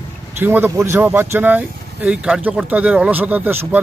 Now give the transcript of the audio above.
ঠিকমতো পরিষেবা পাচ্ছে না। এই কার্যকর্তাদের অলসতাতে সুপার।